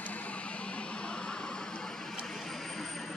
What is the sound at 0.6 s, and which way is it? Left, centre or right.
Music, left.